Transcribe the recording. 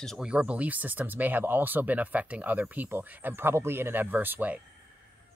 Or your belief systems may have also been affecting other people, and probably in an adverse way.